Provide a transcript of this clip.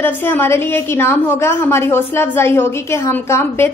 तरफ से हमारे लिए एक इनाम होगा, हमारी हौसला अफजाई होगी कि हम काम।